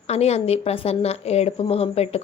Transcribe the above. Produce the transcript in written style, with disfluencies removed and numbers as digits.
అని అంది ప్రసన్న ఏడుపు మొహం పెట్టుకుని.